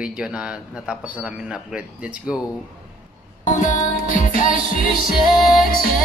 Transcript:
Video na natapos na namin na upgrade. Let's go! 再续写。